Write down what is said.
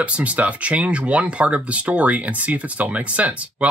Some stuff, change one part of the story and see if it still makes sense. Well,